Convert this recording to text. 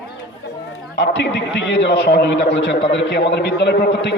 আর্থিক দিক থেকে যারা সহযোগিতা করেছেন তাদেরকে আমাদের বিদ্যালয়ের পক্ষ থেকে।